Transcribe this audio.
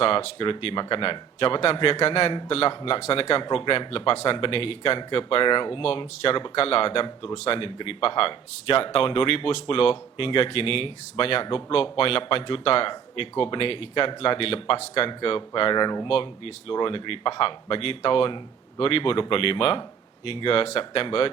Sekuriti makanan. Jabatan Perikanan telah melaksanakan program pelepasan benih ikan ke perairan umum secara berkala dan berterusan di negeri Pahang. Sejak tahun 2010 hingga kini, sebanyak 20.8 juta ekor benih ikan telah dilepaskan ke perairan umum di seluruh negeri Pahang. Bagi tahun 2025 hingga September,